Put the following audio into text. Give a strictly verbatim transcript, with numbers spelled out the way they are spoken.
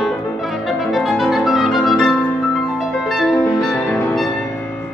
(no speech)